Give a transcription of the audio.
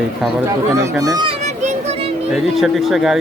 এই খাবারের দোকান এখানে, এই রিক্সা টিক্সা গাড়ি।